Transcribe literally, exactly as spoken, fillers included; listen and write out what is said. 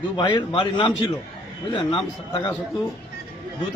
দু ভাইয়ের বাড়ির নাম ছিল, বুঝলেন, নাম থাকা সত্ত্বেও দু।